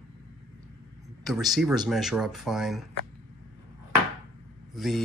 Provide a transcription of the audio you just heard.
The receivers measure up fine. The